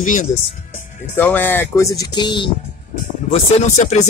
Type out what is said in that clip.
Vindas. Então é coisa de quem você não se apresenta.